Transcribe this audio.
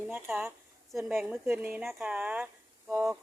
นะคะ ส่วนแบ่งเมื่อคืนนี้นะคะ ก็